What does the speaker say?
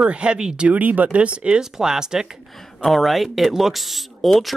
Heavy duty, but this is plastic. All right, it looks ultra